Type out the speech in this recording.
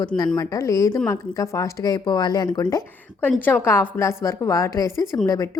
అనమాట. లేదు మాకు ఇంకా ఫాస్ట్గా అయిపోవాలి అనుకుంటే కొంచెం ఒక హాఫ్ గ్లాస్ వరకు వాటర్ వేసి సిమ్లో పెట్టి.